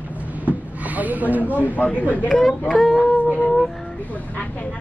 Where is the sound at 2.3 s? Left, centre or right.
Centre.